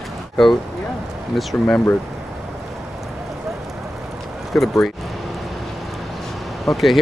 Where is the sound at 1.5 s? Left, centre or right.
Left.